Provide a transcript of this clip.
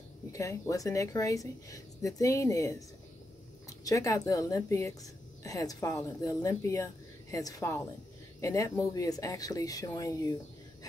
Okay, wasn't that crazy? The thing is, check out The Olympics Has Fallen. The Olympia Has Fallen. And that movie is actually showing you